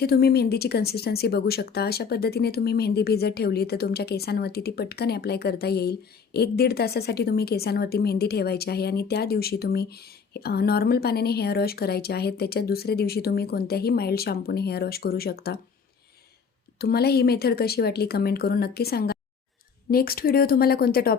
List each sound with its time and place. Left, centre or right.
0.0 s speech: left
16.7 s speech: left